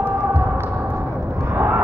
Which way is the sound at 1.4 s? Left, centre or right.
Right.